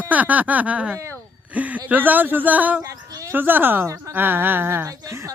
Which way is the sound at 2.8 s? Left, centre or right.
Right.